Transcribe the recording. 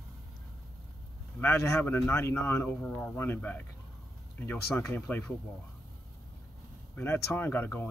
Imagine having a 99 overall running back and your son can't play football. Man, that time got to go.